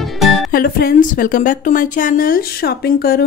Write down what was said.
Hello friends, welcome back to my channel shopping करो।